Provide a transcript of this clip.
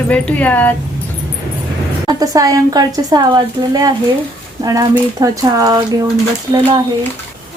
भेटूयात. आता सायंकाळचे 6 वाजलेले आहे आणि आम्ही इथं चहा घेऊन बसलेलो आहे.